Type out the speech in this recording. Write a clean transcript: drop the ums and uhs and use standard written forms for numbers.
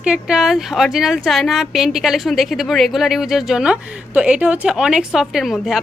একটা original China panty collection দেখে দেবো রেগুলার ইউজের জন্য। তো এটা হচ্ছে অনেক সফটের মধ্যে।